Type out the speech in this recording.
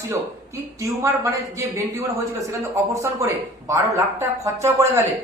ছিল কি টিউমার, মানে যে ব্রেন টিউমার হয়েছিল সেখান থেকে অপারেশন করে 12 লাখ টাকা খরচা করে ফেলে।